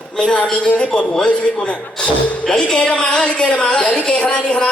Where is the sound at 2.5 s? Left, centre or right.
Centre.